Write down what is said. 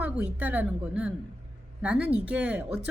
하고 있다라는 거는 나는 이게 어쩌.